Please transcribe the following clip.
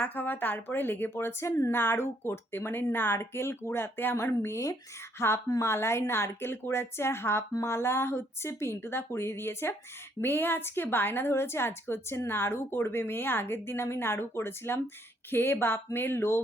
খাওয়া তারপরে লেগে পড়েছে নাড়ু করতে, মানে নারকেল কুড়াতে। আমার মেয়ে হাফ মালায় নারকেল কুড়াচ্ছে আর হাফ মালা হচ্ছে পিন্টুদা কুড়িয়ে দিয়েছে। মেয়ে আজকে বায়না ধরেছে, আজকে হচ্ছে নাড়ু করবে মেয়ে। আগের দিন আমি নাড়ু করেছিলাম, খেয়ে বাপ মেয়ের লোভ।